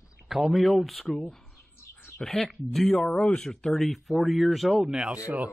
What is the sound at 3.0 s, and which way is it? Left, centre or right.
Speech, centre.